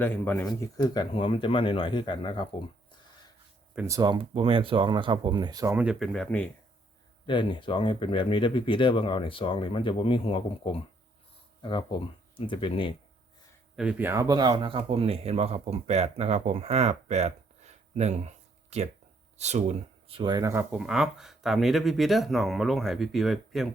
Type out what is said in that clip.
ได้เห็นบอลเนี่ยมันคือกันหัวมันจะมาหน่อยๆคือกันนะครับผม เป็นสองโบแมนสองนะครับผมนี่สองมันจะเป็นแบบนี้ เด้อนี่สองนี่เป็นแบบนี้เด้อพี่ๆเด้อเบิ่งเอานี่สองนี่มันจะบ่มีหัวกลมๆนะครับผมมันจะเป็นนี่ เด้อพี่ๆเอาเบิ่งเอานะครับผมนี่เห็นบ่ครับผม8นะครับผม58170สวยนะครับผมเอาตามนี้เด้อพี่ๆเด้อน้องมาลงให้พี่ๆไว้เพียง